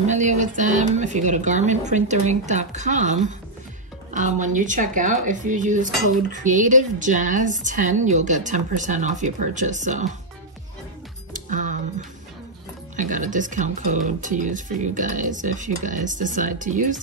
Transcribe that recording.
Familiar with them. If you go to garmentprinterink.com, when you check out, if you use code CreativeJazz10, you'll get 10% off your purchase. So I got a discount code to use for you guys if you guys decide to use